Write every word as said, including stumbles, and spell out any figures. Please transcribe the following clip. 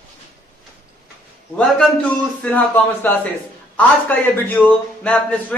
Welcome to Sinha Commerce Classes. आज का ये वीडियो मैं अपने।